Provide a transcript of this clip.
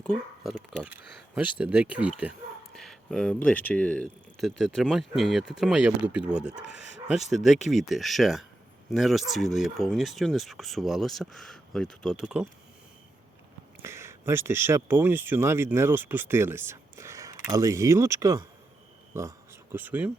Зараз покажу. Бачите, де квіти? Ближче ти тримай. Ні, ти тримай, я буду підводити. Бачите, де квіти ще не розцвіли повністю, не сфокусувалося. Ой, тут отако. Бачите, ще повністю навіть не розпустилися. Але гілочка, да, сфокусуємо.